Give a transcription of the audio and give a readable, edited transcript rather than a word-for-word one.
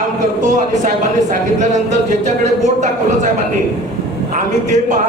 काम करतो आणि साहेबांनी सांगितल्यानंतर ज्याच्याकडे बोट दाखवलं साहेबांनी, आम्ही ते.